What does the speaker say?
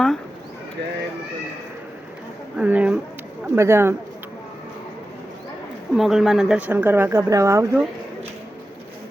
અને બધા મોગલમાના દર્શન કરવા ગભરાવા આવજો.